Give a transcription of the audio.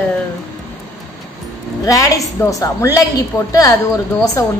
Radius dosa, முள்ளங்கி போட்டு அது ஒரு தோசை ஒன்று.